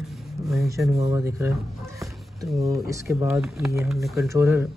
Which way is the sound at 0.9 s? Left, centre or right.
Centre.